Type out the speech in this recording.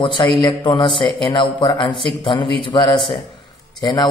ઓછા ઇલેક્ટ્રોન હશે એના ઉપર આંશિક ધન વીજભાર હશે, જેના